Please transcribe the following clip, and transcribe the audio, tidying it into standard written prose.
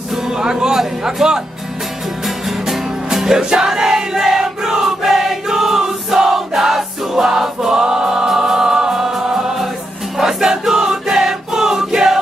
Agora, hein? Agora! Eu já nem lembro bem do som da sua voz. Faz tanto tempo que eu